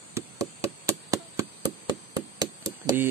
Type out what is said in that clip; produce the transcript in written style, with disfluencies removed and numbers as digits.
Di.